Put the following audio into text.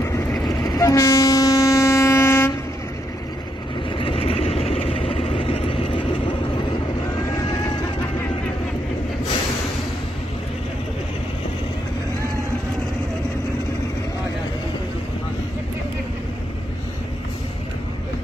(no speech)